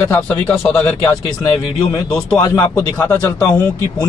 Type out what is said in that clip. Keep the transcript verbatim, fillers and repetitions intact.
आप सभी का सौदागर के आज के इस नए वीडियो में। दोस्तों आज मैं आपको दिखाता चलता हूं कि पुणे।